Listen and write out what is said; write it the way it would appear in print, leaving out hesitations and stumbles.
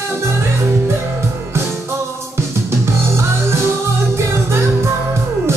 Anything at all. I know I give them all.